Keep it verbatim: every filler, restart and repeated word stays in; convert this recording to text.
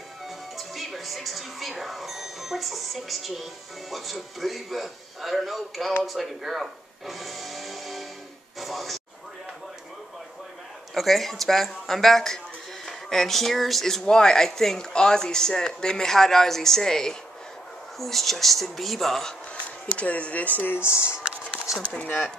It's Bieber, six G Fever. What's a six G? What's a Bieber? I don't know. Kinda looks like a girl. Okay, it's back. I'm back. And here's is why I think Ozzy said, they may had Ozzy say, who's Justin Bieber? Because this is something that